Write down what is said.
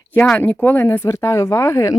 Я ніколи не звертаю уваги.